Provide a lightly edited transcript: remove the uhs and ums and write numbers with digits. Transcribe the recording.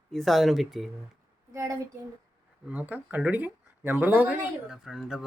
ഈ സാധനം ഫിറ്റ് ചെയ്യുന്നത്. ഇതെവിടെ ഫിറ്റ് ചെയ്യുന്നുണ്ട്? നോക്കാം, കണ്ടുപിടിക്കാം. നമ്പർ നോക്കാം. ഫ്രണ്ട്.